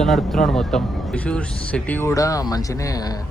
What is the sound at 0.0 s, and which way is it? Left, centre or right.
Speech, centre.